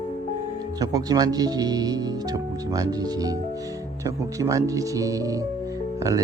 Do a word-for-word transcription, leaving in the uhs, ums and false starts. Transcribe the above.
젖꼭지 만지지, 젖꼭지 만지지, 젖꼭지 만지지.